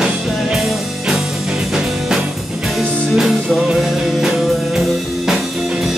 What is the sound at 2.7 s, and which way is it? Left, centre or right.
Music, centre.